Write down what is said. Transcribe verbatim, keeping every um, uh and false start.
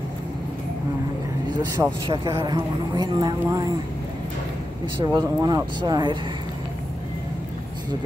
I gotta use a self-checkout. I don't want to wait in that line. At least there wasn't one outside. This is a good